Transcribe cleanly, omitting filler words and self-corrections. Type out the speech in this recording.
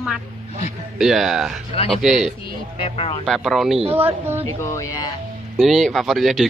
Ya, oke. Pepperoni. Pepperoni. Diego ya. Ini favoritnya Diego.